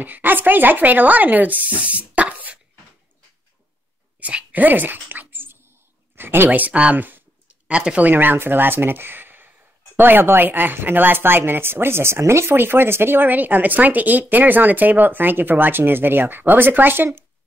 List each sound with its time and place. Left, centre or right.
0.0 s speech: right
4.2 s a sound: right
6.1 s speech: right
7.0 s a sound: right
7.7 s speech: centre
8.1 s speech: right